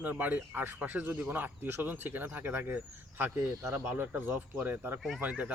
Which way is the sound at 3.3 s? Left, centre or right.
Right.